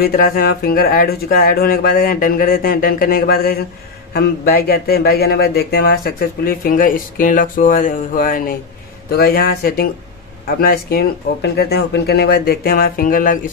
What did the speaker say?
पूरी तरह से हमारा फिंगर ऐड हो चुका है। ऐड होने के बाद डन कर देते हैं। डन करने के बाद गाइस हम बैक जाते हैं। बैक जाने के बाद देखते हैं हमारा successfully finger screen lock show हुआ है नहीं। तो गाइस यहाँ सेटिंग अपना स्क्रीन ओपन करते हैं। ओपन करने के बाद देखते हैं हमारा फिंगर लॉक।